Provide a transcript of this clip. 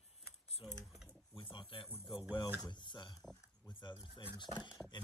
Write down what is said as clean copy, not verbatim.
So we thought that would go well with other things. And